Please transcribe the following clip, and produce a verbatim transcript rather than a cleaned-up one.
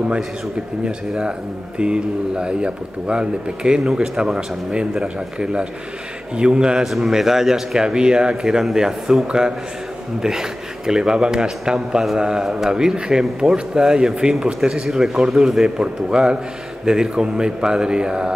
Mais iso que tiñas era dir aí a Portugal de pequeno, que estaban as almendras aquelas e unhas medallas que había que eran de azúcar, de, que levaban a estampa da, da Virgen posta, e en fin, pois tes eses recordos de Portugal, de ir con meu padre a.